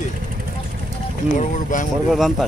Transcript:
বড় বড় বাম্পার।